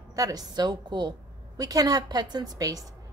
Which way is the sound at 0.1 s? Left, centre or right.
Right.